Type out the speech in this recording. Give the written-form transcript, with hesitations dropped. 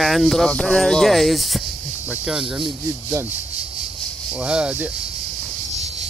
عند ربنا جايز. مكان جميل جدا وهادئ.